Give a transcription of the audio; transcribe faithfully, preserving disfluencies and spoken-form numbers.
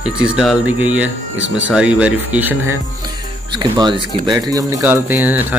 ये चीज़ डाल दी गई है, इसमें सारी वेरिफिकेशन है। उसके बाद इसकी बैटरी हम निकालते हैं।